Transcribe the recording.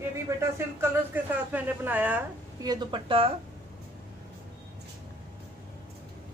ये भी बेटा सिल्क कलर्स के साथ मैंने बनाया ये दुपट्टा।